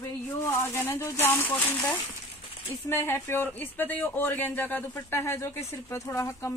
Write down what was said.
यो आ गया ना जो जाम कॉटन पे, इसमें है प्योर, इस पे तो यो ऑर्गेंजा का दुपट्टा है जो कि सिर पे थोड़ा कम।